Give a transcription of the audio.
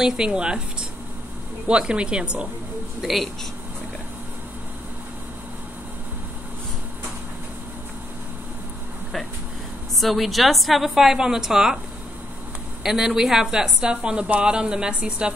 Thing left. What can we cancel? The h. Okay. Okay. So we just have a 5 on the top, and then we have that stuff on the bottom, the messy stuff.